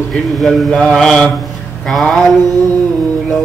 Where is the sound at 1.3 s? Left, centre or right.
Centre.